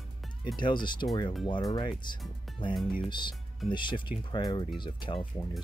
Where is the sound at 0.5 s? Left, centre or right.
Centre.